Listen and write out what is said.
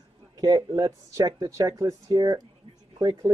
Okay, let's check the checklist here quickly.